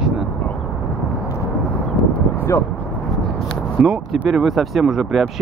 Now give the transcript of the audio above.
Все. Ну, теперь вы совсем уже приобщились.